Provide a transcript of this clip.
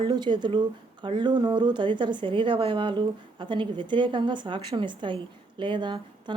చేతులు, కళ్ళు, నోరు తదితర శరీరావయవాలు అతనికి వ్యతిరేకంగా సాక్ష్యం ఇస్తాయి. లేదా తన.